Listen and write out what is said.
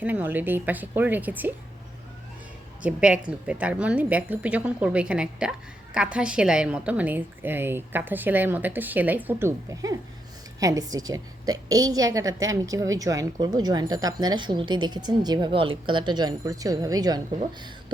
আমি অলরেডি এই পাশে করে রেখেছি যে ব্যাক লুপে, তার মানে ব্যাক লুপে যখন করবো এখানে একটা কাঁথা সেলাইয়ের মতো, মানে এই কাঁথা সেলাইয়ের মতো একটা সেলাই ফুটে উঠবে, হ্যাঁ, হ্যান্ড স্টিচের। তো এই জায়গাটাতে আমি কীভাবে জয়েন করব, জয়েনটা তো আপনারা শুরুতেই দেখেছেন যেভাবে অলিভ কালারটা জয়েন করেছি ওইভাবেই জয়েন করব। তো।